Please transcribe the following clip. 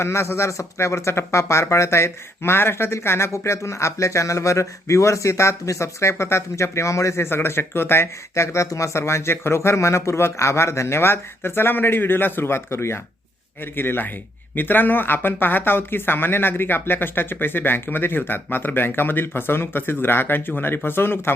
50,000 सबस्क्रायबरचा टप्पा पार पाडत आहेत. महाराष्ट्रातील कानाकोपऱ्यातून आपल्या चॅनलवर व्ह्युअर्स येतात, तुम्ही सबस्क्राईब करता, तुमच्या प्रेमामुळेच हे सगळं शक्य होत आहे. त्याकरता तुम्हा सर्वांचे खरोखर मनपूर्वक आभार, धन्यवाद. तर चला मंडळी, व्हिडिओला सुरुवात करूया. जाहीर केलेला आहे. मित्रांनो, आपण पाहत आहोत की सामान्य नागरिक आपल्या कष्टाचे पैसे बँकेमध्ये ठेवतात, मात्र बँकामधील फसवणूक तसेच ग्राहकांची होणारी फसवणूक.